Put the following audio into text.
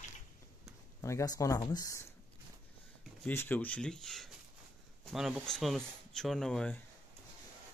Mana gazxonamiz 5 ga 3lik. Mana bu qismimiz chornovoy.